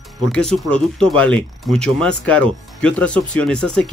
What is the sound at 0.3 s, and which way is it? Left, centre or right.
Speech, centre.